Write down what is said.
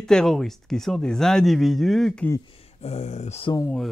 Terroristes, qui sont des individus qui sont